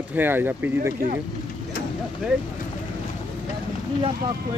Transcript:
Reais a pedida aqui, viu?